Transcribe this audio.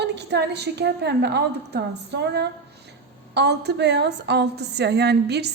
12 tane şeker pembe aldıktan sonra 6 beyaz, 6 siyah, yani bir